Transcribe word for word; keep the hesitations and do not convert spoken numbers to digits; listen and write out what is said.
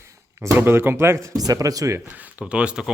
Зробили комплект, все працює. Тобто ось в такому.